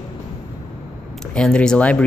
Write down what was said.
And there is a library.